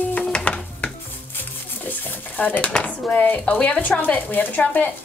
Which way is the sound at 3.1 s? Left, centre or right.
Left.